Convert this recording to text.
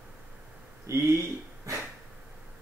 Y.